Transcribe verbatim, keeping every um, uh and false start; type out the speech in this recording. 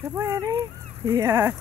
Good boy, Henry. Yeah.